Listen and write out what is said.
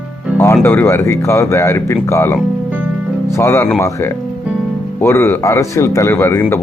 ஆண்டவரின் வருகைக்காக தயாரிப்பின் காலம். சாதாரணமாக ஒரு அரசியல் தலைவர் வருகின்ற.